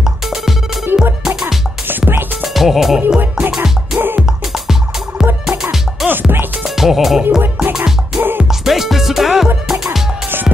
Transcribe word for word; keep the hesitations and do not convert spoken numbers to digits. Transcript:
Woody Woodpecker. Specht. Ho, ho, ho. Woody Woodpecker. Woodpecker. Specht. Ho, ho, ho. Woody Woodpecker. Specht, bist du da? Woodpecker.